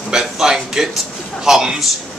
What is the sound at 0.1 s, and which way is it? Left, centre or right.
A man's voice, centre.